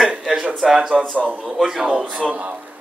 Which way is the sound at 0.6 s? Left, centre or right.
Centre.